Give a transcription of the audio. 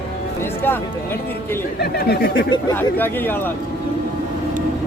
ഇങ്ങോട്ട് തിരിക്കല്ലേ, അറ്റാക്ക് ചെയ്യാനുള്ള.